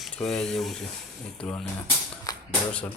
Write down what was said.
જોયા જેવું છે મિત્રો, અને દર્શન.